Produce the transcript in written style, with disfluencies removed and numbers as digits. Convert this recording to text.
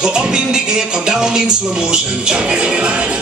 Go up in the air, come down in slow motion. Jump in the line.